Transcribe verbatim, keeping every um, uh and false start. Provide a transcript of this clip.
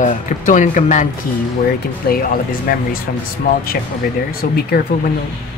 Kryptonian command key where he can play all of his memories from the small chip over there. So be careful when